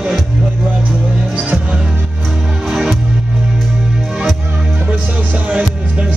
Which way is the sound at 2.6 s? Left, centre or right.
Centre.